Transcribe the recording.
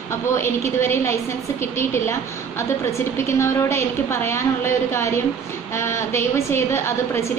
അപ്പോൾ എനിക്കിതുവരെ ലൈസൻസ് കിട്ടിയിട്ടില്ല. അത് പ്രചരിപ്പിക്കുന്നവരോട് എനിക്ക് പറയാനുള്ള ഒരു കാര്യം, ദയവ് ചെയ്ത് അത്.